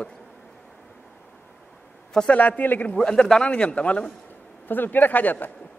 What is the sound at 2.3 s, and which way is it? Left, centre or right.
Speech, left.